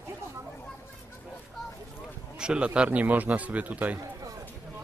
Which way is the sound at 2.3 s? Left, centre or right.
Centre.